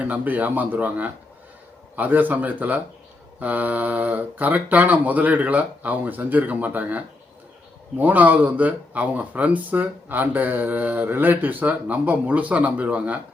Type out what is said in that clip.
நம்பி ஏமாந்துருவாங்க. அதே சமயத்தில் கரெக்டான முதலீடுகளை அவங்க செஞ்சுருக்க மாட்டாங்க. மூணாவது வந்து அவங்க ஃப்ரெண்ட்ஸு அண்டு ரிலேட்டிவ்ஸை நம்ம முழுசாக நம்பிடுவாங்க.